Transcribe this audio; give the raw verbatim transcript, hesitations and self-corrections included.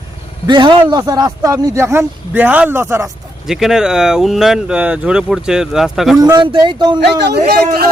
বেহাল দশা রাস্তা, আপনি দেখান, বেহাল দশা রাস্তা। যেখানে আহ, উন্নয়ন আহ, ঝরে পড়ছে রাস্তাঘাট। উন্নয়ন তো এই তো উন্নয়ন, এই তো উন্নয়ন।